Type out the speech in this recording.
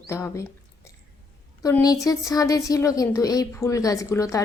হবে। তো নিচের ছাদে ছিল কিন্তু এই ফুল গাছগুলো, তার।